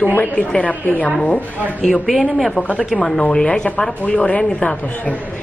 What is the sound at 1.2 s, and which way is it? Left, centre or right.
Speech, left.